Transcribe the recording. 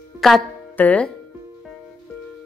കത്ത്.